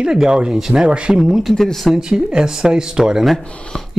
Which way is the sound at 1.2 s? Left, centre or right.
Centre.